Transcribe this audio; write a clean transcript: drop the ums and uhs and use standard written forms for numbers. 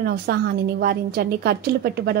ఉత్సాహాన్ని నివారించండి. ఖర్చులు పెట్టుబడి.